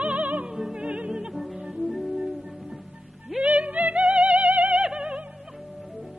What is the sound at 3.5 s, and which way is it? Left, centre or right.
Music, right.